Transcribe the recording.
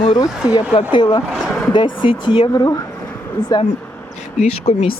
Році я платила 10 євро за ліжкомісце.